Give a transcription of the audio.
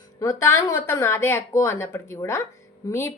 మొత్తానికి మొత్తం నాదే హక్కు అన్నప్పటికీ కూడా మీ